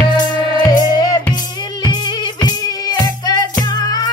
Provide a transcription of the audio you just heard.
बिल्ली भी एक।